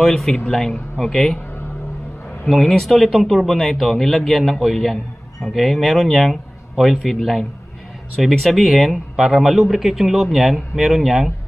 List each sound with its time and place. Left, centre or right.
0.0 s a man's voice: centre
2.4 s speech: centre